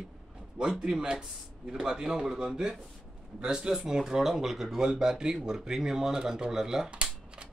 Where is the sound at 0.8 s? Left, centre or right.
Centre.